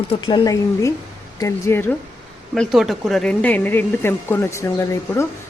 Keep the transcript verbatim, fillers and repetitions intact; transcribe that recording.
తొట్లల్లో అయింది గల్జేరు, మళ్ళీ తోటకూర రెండు అయినాయి. రెండు తెంపుకొని వచ్చినాం కదా ఇప్పుడు.